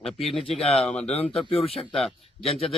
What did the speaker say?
पेरणीची नंतर पेरू शकता. ज्यांच्या.